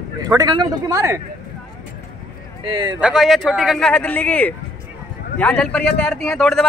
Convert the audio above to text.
छोटी गंगा में डुबकी मारे। देखो ये छोटी गंगा है दिल्ली की, यहाँ जलपरियां तैरती हैं थोड़ी देर।